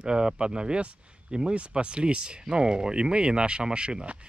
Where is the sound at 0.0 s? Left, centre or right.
Right.